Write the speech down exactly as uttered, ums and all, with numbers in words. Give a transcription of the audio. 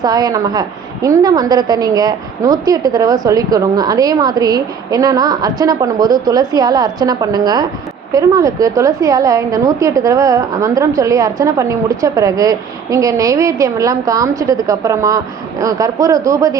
சாய நமக. இந்த மந்திரத்தை நீங்கள் நூற்றி எட்டு தடவை சொல்லிக்கணுங்க. அதே மாதிரி என்னென்னா, அர்ச்சனை பண்ணும்போது துளசியால் அர்ச்சனை பண்ணுங்கள். பெருமாளுக்கு துளசியால் இந்த நூற்றி எட்டு தடவை மந்திரம் சொல்லி அர்ச்சனை பண்ணி முடித்த பிறகு நீங்கள் நெய்வேத்தியம் எல்லாம் காமிச்சிட்டதுக்கு அப்புறமா கற்பூர தூபதி.